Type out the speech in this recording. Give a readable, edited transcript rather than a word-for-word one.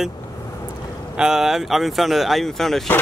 I even found a few.